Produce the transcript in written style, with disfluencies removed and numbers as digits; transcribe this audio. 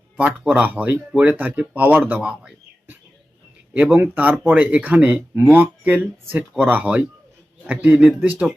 পাঠ করা হয়, করে তাকে পাওয়ার দেওয়া হয় এবং তারপরে এখানে মোয়াক্কেল সেট করা হয়। একটি নির্দিষ্ট।